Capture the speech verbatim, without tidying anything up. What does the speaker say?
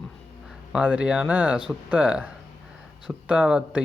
மாதிரியான சுத்த சுத்தவத்தை.